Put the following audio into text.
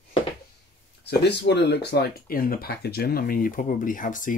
So this is what it looks like in the packaging. I mean, you probably have seen